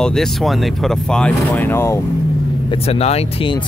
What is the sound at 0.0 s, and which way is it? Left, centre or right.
Speech, centre.